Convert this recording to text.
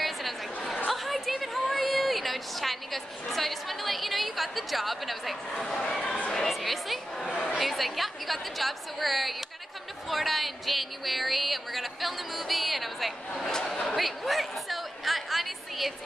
And I was like, oh, hi, David, how are you? You know, just chatting. He goes, so I just wanted to let you know you got the job. And I was like, seriously? And he was like, yeah, you got the job. So you're gonna come to Florida in January, and we're gonna film the movie. And I was like, wait, what? So honestly, it's